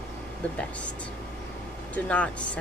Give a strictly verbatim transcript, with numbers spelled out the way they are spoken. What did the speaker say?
The best. Do not